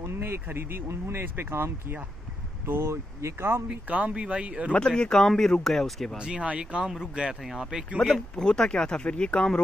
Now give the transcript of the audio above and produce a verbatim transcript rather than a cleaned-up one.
उनने ये खरीदी, उन्होंने इस पे काम किया, तो ये काम भी काम भी भाई मतलब ये काम भी रुक गया उसके बाद। जी हाँ, ये काम रुक गया था यहाँ पे। मतलब होता क्या था फिर ये काम?